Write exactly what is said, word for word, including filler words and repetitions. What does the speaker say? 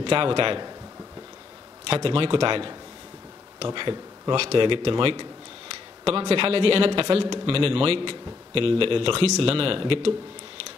بتاع وتعالى، هات المايك وتعالى. طب حلو، رحت جبت المايك. طبعا في الحالة دي أنا اتقفلت من المايك ال- الرخيص اللي أنا جبته.